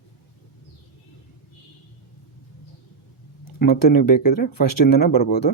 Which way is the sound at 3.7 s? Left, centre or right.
Left.